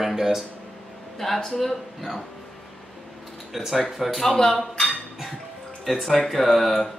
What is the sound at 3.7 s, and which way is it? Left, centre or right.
Speech, centre.